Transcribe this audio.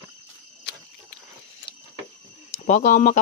Pokok mau.